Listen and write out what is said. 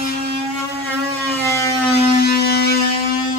(no speech)